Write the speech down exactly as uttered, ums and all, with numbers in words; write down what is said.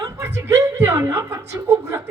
পারছি গিলতেও না পারছি উগরাতে।